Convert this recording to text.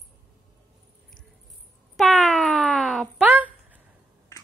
Papa.